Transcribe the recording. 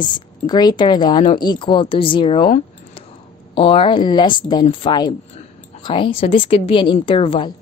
Greater than or equal to 0 or less than 5. Okay, so this could be an interval.